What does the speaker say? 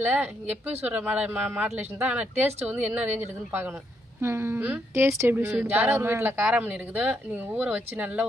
இல்லை, எப்பயும் சொல்கிற மாடுலேஷன் தான். ஆனால் டேஸ்ட் வந்து என்ன ரேஞ்சில் இருக்குன்னு பார்க்கணும். டேஸ்ட் எப்படி சொல்லி யார் யார் வீட்டில் காராமணி இருக்குதோ நீங்கள் ஊற வச்சு நல்லா.